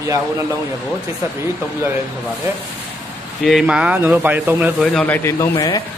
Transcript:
ဘီယာအိုးနှစ်လုံးရယ်ကိုချိတ်ဆက်ပြီးသုံးပြရတယ်ဖြစ်ပါတယ်။ဒီအိမ်မှာကျွန်တော်တို့ဘာတွေသုံးမလဲဆိုရင်ကျွန်တော် lighting သုံးမယ်။